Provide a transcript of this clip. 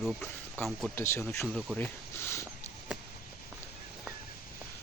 কাম করতেছে অনেক সুন্দর করে।